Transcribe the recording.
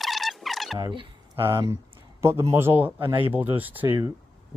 No. But the muzzle enabled us to